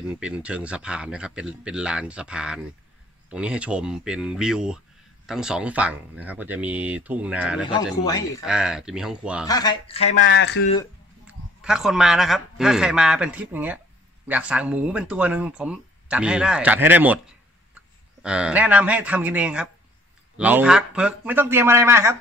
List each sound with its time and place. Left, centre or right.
0.0 s speech: centre
8.0 s speech: centre
8.5 s speech: centre
9.5 s speech: centre; by 10.7 s left
11.2 s speech: centre
18.2 s speech: centre